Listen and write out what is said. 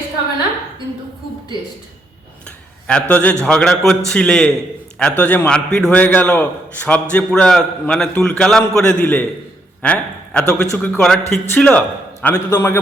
হবে না, কিন্তু খুব টেস্ট। এত যে ঝগড়া করছিলে, এত যে মারপিট হয়ে গেল, সব যে পুরা মানে তুলকালাম করে দিলে, হ্যাঁ, এত কিছু কি করা ঠিক ছিল? আমি তো তোমাকে।